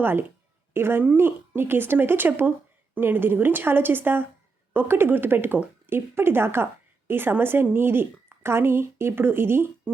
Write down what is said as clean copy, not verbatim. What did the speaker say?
ఇవన్నీ నీకు ఇష్టమైతే చెప్పు, నేను దీని గురించి ఆలోచిస్తా. ఒక్కటి గుర్తుపెట్టుకో, ఇప్పటిదాకా ఈ సమస్య నీది, కానీ ఇప్పుడు ఇది.